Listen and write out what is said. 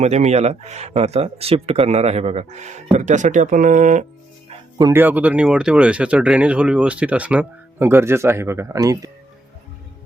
मी याला आता शिफ्ट करणार आहे बघा. तर त्यासाठी आपण कुंडी अगोदर निवडते वेळेस याचं ड्रेनेज होल व्यवस्थित असणं गरजेचं आहे बघा. आणि